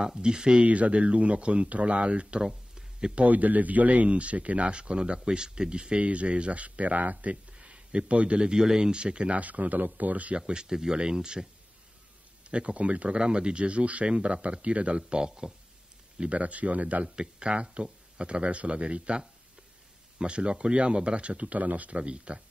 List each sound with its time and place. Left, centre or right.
0.0 s speech: centre
0.7 s speech: right
2.4 s a sound: centre
3.2 s speech: right
7.5 s a sound: right
8.4 s speech: centre
9.4 s speech: right
10.3 s speech: right
12.4 s speech: right
16.2 s speech: right
17.1 s speech: right
22.0 s speech: right